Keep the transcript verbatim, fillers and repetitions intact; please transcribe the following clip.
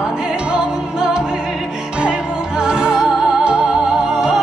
내 검은 밤을 갈고 가나.